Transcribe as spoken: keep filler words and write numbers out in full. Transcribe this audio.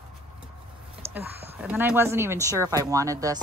Ugh. And then I wasn't even sure if I wanted this.